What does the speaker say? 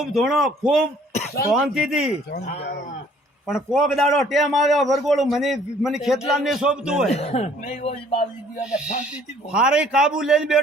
ધોણો, ખૂબ શાંતિથી. પણ કોક દાડો ટેમ આવ્યો વરગોળું મને ખેતલા ને શોભતું હોય. હારે કાબુ લઈને.